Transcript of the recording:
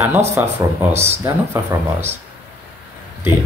Are not far from us. They are not far from us. They